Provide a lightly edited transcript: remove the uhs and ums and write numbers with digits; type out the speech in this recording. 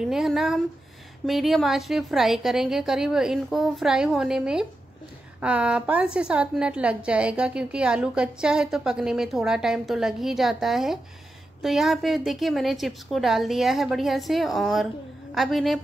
इन्हें ना हम मीडियम आंच पे फ्राई करेंगे। करीब इनको फ्राई होने में 5 से 7 मिनट लग जाएगा, क्योंकि आलू कच्चा है तो पकने में थोड़ा टाइम तो लग ही जाता है। तो यहाँ पे देखिए मैंने चिप्स को डाल दिया है बढ़िया से, और अब इन्हें।